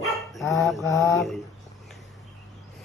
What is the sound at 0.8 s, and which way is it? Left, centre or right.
Mantra, centre.